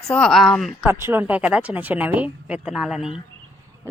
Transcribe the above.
So ఖర్చులు ఉంటాయి కదా చిన్న చిన్నవి, విత్తనాలని.